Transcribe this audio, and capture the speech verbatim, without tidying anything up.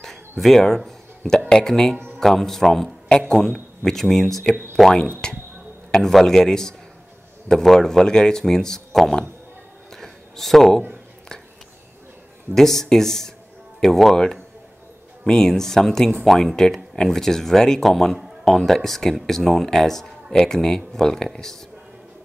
Where the acne comes from acun, which means a point, and vulgaris, the word vulgaris means common. So this is a word means something pointed and which is very common on the skin is known as acne vulgaris.